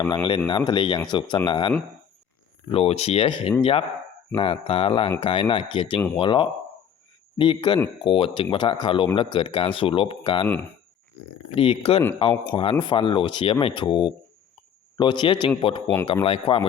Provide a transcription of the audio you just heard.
ำลังเล่นน้ำทะเลอย่างสนุกสนาน โลเฉียเห็นยักษ์หน้าตาร่างกายน่าเกลียดจึงหัวเราะ ดีเกิลโกรธจึงปะทะคารมและเกิดการสู้รบกัน ดีเกิลเอาขวานฟันโลเฉียไม่ถูก โลเฉียจึงปลดห่วงกำไลขว้างไป